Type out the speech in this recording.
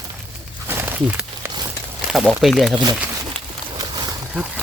ครับ ออกไปเรื่อยครับพี่น้อง ครับ